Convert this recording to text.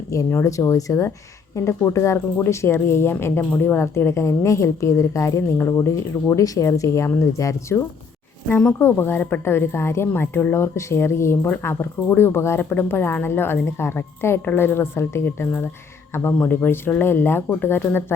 എന്നോട് ചോദിച്ചത് എൻ്റെ കൂട്ടുകാർക്കും കൂടി ഷെയർ ചെയ്യാം, എൻ്റെ മുടി വളർത്തിയെടുക്കാൻ എന്നെ ഹെൽപ്പ് ചെയ്തൊരു കാര്യം നിങ്ങൾ കൂടി ഷെയർ ചെയ്യാമെന്ന് വിചാരിച്ചു. നമുക്ക് ഉപകാരപ്പെട്ട ഒരു കാര്യം മറ്റുള്ളവർക്ക് ഷെയർ ചെയ്യുമ്പോൾ അവർക്ക് കൂടി ഉപകാരപ്പെടുമ്പോഴാണല്ലോ അതിന് കറക്റ്റായിട്ടുള്ളൊരു റിസൾട്ട് കിട്ടുന്നത്. അപ്പം മുടി കൊഴിച്ചിലുള്ള എല്ലാ കൂട്ടുകാരും ഒന്ന്.